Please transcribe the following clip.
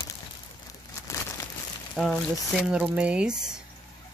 The same little maze.